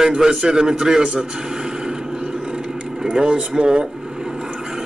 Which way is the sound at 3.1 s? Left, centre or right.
Right.